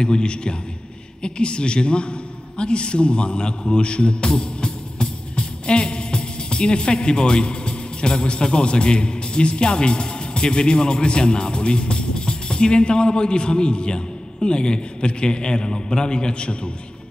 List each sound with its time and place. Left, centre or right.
0.0 s a man's voice: left